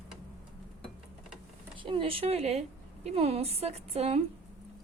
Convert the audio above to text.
Şimdi şöyle limonumu sıktım.